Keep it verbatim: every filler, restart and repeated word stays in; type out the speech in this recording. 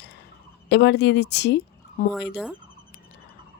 এবার দিয়ে দিচ্ছি ময়দা।